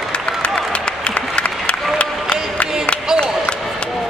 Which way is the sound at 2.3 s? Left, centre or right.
Left.